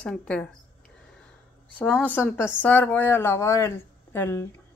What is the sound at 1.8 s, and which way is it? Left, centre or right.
A woman's voice, centre.